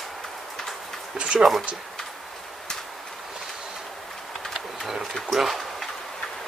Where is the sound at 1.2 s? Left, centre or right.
Right.